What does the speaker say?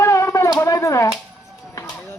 ಅವ್ರ ಮೇಲೆ ಗೊತ್ತಾಯ್ತದೆ.